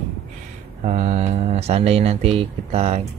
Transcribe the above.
Seandainya nanti kita